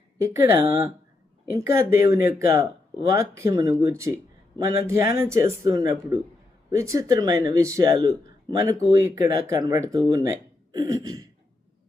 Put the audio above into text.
ఇక్కడ ఇంకా దేవుని యొక్క వాక్యమును గూర్చి మనం ధ్యానం చేస్తూ ఉన్నప్పుడు విచిత్రమైన విషయాలు మనకు ఇక్కడ కనబడుతూ ఉన్నాయి.